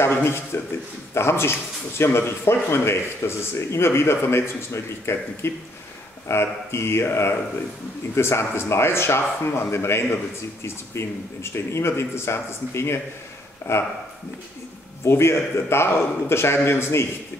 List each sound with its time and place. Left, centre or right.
0.0 s speech: left
8.2 s speech: left
15.0 s speech: left